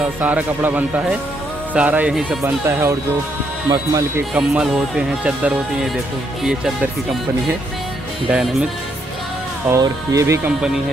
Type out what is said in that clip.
सारा कपड़ा बनता है, सारा यहीं से बनता है। और जो मखमल के कम्बल होते हैं, चद्दर होती हैं, देखो ये चद्दर की कंपनी है डायनामिक, और ये भी कंपनी है।